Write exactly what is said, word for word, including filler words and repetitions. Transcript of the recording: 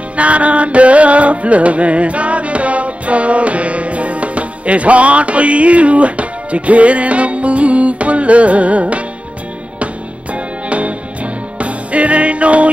Not enough loving. Not enough loving. It's hard for you to get in the mood for love. It ain't no